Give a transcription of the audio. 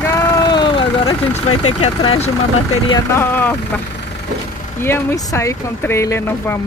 Agora a gente vai ter que ir atrás de uma bateria nova. Íamos sair com o trailer, não vamos.